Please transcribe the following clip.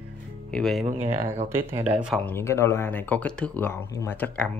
Quý vị muốn nghe acoustic hay để phòng những cái đôi loa này có kích thước gọn nhưng mà chất âm.